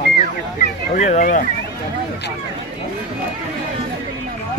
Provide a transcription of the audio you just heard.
हो गया दादा।